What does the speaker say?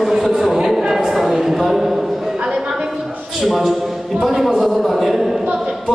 Przed sobą, tak stanie tutaj, Ale mamy mieć trzymać. I pani ma za zadanie.